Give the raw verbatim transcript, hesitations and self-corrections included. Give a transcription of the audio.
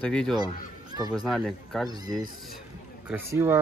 Это видео, чтобы вы знали, как здесь красиво.